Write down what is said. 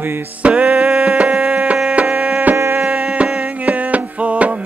He's singing for.